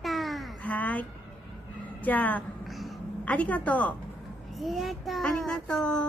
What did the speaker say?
はい。じゃあ、ありがとう。ありがとう。ありがとう。